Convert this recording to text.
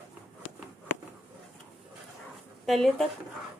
तले तक।